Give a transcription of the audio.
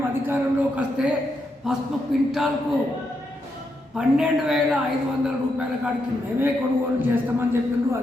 అధికారంలోకి వస్తే పసుపు క్వింటాల్కు 12,500 రూపాయల కాడికి మేమే కొనుగోలు చేస్తామని చెప్పిండ్రు.